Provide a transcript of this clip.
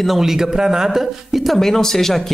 Não liga para nada e também não seja aquele